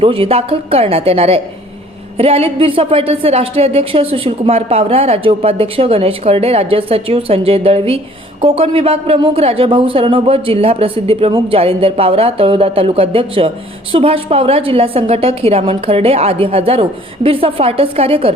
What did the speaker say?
रोजी दाखल करण्यात येणार आहे. रॅलीत बिरसा फायटर्सचे राष्ट्रीय अध्यक्ष सुशीलकुमार पावरा, राज्य उपाध्यक्ष गणेश खर्डे, राज्य सचिव संजय दळवी, कोकण विभाग प्रमुख राजाभाऊ सरनोबत, जिल्हा प्रसिद्धी प्रमुख जालिंदर पावरा, तळोदा तालुकाध्यक्ष सुभाष पावरा, जिल्हा संघटक हिरामन खर्डे आदी हजारो बिरसा फायटर्स कार्यकर्ते.